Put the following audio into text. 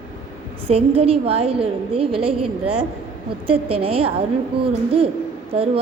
செங்கனி வாயிலிருந்து விளைகின்ற முத்தத்தினை அருள் கூர்ந்து.